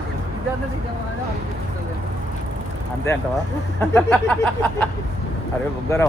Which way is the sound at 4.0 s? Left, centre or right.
Centre.